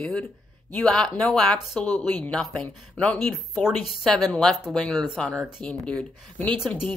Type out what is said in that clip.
Dude. You know absolutely nothing. We don't need 47 left wingers on our team, dude. We need some